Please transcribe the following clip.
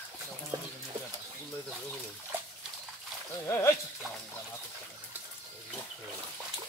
এই।